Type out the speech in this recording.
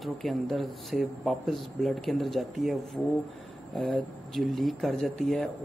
के अंदर से वापस ब्लड के अंदर जाती है, वो जो लीक कर जाती है।